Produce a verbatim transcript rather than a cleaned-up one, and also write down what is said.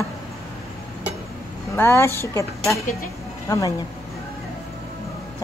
맛있겠다. 됐겠지? 잠깐만요.